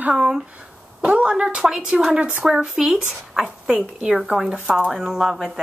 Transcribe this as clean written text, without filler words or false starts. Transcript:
Home, a little under 2,200 square feet. I think you're going to fall in love with